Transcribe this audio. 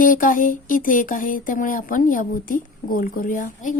एक आहे, इथे एक आहे, त्यामुळे आपण याभोवती गोल करूया. एक.